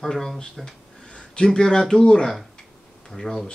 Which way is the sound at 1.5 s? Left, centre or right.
Centre.